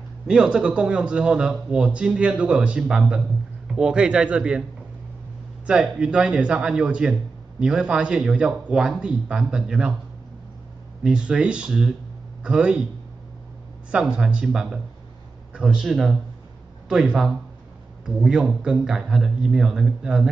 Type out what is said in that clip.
你有这个共用之后呢，我今天如果有新版本，我可以在这边，在云端硬碟上按右键，你会发现有一个叫管理版本，有没有？你随时可以上传新版本，可是呢，对方不用更改他的 email。